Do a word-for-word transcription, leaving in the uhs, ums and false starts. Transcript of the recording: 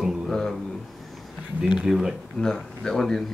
Um, Didn't heal right? Nah, that one didn't.